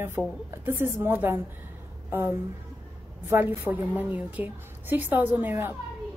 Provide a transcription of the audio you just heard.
For this is more than value for your money, okay? 6,000 naira.